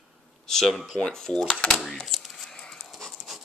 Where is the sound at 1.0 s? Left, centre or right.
Centre.